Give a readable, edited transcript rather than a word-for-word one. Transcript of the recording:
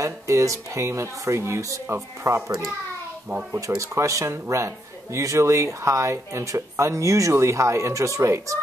Rent is payment for use of property. Multiple choice question. Rent. Unusually high interest rates.